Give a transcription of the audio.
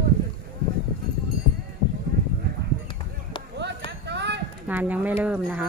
งานยังไม่เริ่มนะคะ